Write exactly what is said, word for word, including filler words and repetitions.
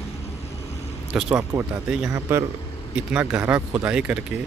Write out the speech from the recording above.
दोस्तों आपको बताते हैं, यहाँ पर इतना गहरा खुदाई करके।